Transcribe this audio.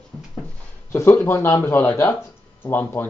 So floating point numbers are like that, 1.